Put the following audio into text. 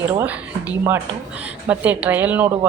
ಇರುವ ಡಿಮಾರ್ಟು ಮತ್ತು ಟ್ರಯಲ್ ನೋಡುವ.